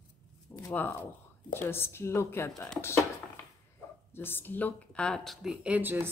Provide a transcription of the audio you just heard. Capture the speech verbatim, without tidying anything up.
Wow, just look at that. Just look at the edges.